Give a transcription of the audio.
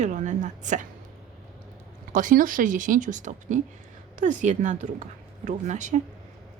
Dzielone na c. Kosinus 60 stopni to jest 1 druga. Równa się.